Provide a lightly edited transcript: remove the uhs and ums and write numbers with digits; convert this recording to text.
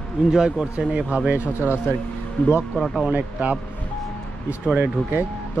Enjoy করছেন। এভাবে সচরাচর ব্লগ করাটা অনেক টাফ স্টোরে ঢুকে। তো।